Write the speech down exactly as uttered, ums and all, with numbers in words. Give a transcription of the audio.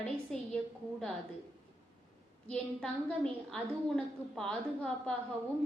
தடை செய்யக்கூடாது. என் தங்கமே, அது உனக்கு பாதுகாப்பாகவும்.